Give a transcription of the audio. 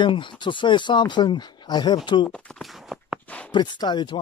To say something, I have to представить.